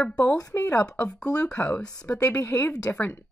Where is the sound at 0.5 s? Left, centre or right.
Left.